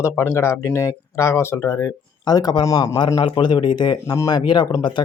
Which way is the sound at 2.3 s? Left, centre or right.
Left.